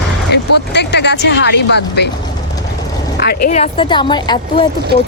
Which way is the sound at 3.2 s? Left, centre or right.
Left.